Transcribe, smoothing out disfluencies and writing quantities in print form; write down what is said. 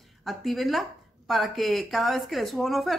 Actívenla para que cada vez que les suba una oferta,